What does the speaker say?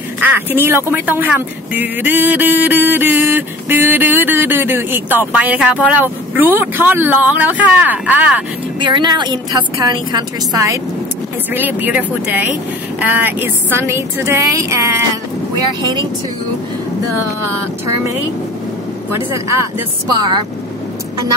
อ่ะทีนี้เราก็ไม่ต้องทำดื้อดื้อดื้อดื้อดื้อดื้อดื้อดื้อดื้อดื้ออีกต่อไปนะคะ เพราะเรารู้ท่อนร้องแล้วค่ะ We are now in Tuscany countryside. It's really a beautiful day. It's sunny today and we are heading to the Terme. What is it? Ah, the spa. And